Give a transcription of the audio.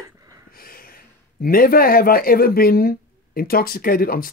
Never have I ever been intoxicated on